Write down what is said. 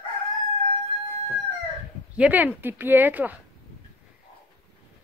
Jebem ti pijetla.